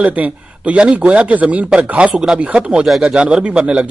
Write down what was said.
लेते हैं। तो यानी गोया के जमीन पर घास उगना भी खत्म हो जाएगा, जानवर भी मरने लग।